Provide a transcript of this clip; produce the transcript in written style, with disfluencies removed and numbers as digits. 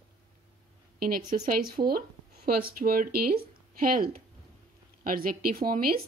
In exercise 4, first word is health. Adjective form is